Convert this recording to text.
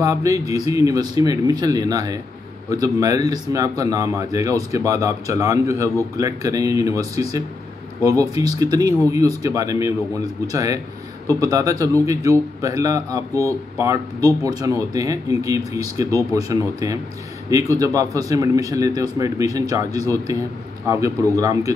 आपने GC university में admission लेना है और जब मेरिट लिस्ट में आपका नाम आ जाएगा, उसके बाद आप चालान जो है वो कलेक्ट करेंगे यूनिवर्सिटी से, और वो फ़ीस कितनी होगी उसके बारे में लोगों ने पूछा है। तो बताता चलूँ कि जो पहला आपको पार्ट दो पोर्शन होते हैं, इनकी फ़ीस के दो पोर्शन होते हैं। एक जब आप first time admission लेते हैं उसमें एडमिशन चार्जेस होते हैं आपके प्रोग्राम के।